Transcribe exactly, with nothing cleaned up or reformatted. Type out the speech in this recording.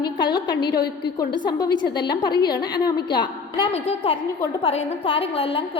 കള്ളക്കണ്ണീരൊഴുക്കിക്കൊണ്ട് സംഭവിച്ചതെല്ലാം പറയുകയാണ് അനാമിക. അനാമിക കരഞ്ഞുകൊണ്ട് പറയുന്ന കാര്യങ്ങളെല്ലാം.